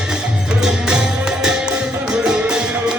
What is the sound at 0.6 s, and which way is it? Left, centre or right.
Music, centre.